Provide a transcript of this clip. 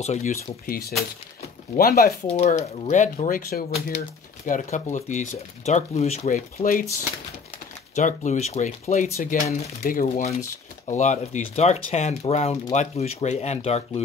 Also useful pieces. 1x4 red bricks over here. Got a couple of these dark bluish gray plates. Dark bluish gray plates again, bigger ones. A lot of these dark tan, brown, light bluish gray, and dark blue.